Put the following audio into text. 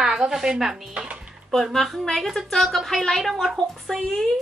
ก็จะเป็นแบบนี้ เปิดมาข้างในก็จะเจอกับไฮไลท์ทั้งหมด 6 สี